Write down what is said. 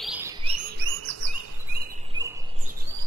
(no speech)